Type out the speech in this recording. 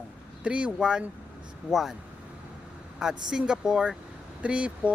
311 at Singapore 34.